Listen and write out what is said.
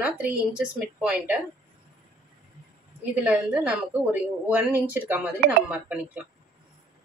3 inches mid point. இதில் இருந்து நமக்கு ஒரு 1 இன்ச் இருக்க மாதிரி நம்ம மார்க் பண்ணிக்கலாம்.